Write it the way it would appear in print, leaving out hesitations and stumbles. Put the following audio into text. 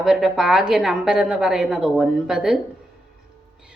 അവരുടെ ഭാഗ്യ നമ്പർ എന്ന് പറയുന്നത് 9.